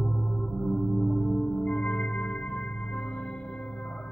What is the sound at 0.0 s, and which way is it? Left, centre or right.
Music, centre.